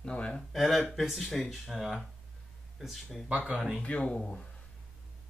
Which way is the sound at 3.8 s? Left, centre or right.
Left.